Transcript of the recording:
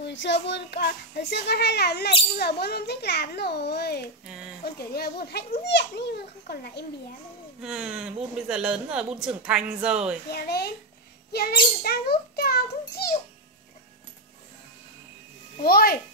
Hồi xưa con hay làm cái này nhưng giờ Bun không thích làm rồi. À. Con kiểu như là Bun hãnh diện đi, không còn là em bé nữa. Ừ, Bun bây giờ lớn rồi, Bun trưởng thành rồi. Trèo lên, trèo lên người ta giúp cho không chịu. Ôi.